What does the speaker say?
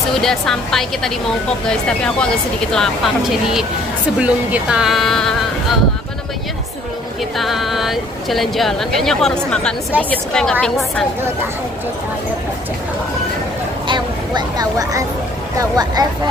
Sudah sampai kita di Mongkok guys, tapi aku agak sedikit lapar. Jadi sebelum kita sebelum kita jalan-jalan, kayaknya aku harus makan sedikit supaya nggak pingsan. And whatever.